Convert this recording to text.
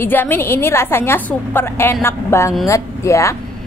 Dijamin ini rasanya super enak banget ya.